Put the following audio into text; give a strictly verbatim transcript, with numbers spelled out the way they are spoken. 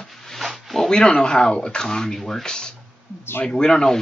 Well, we don't know how economy works. Like, we don't know.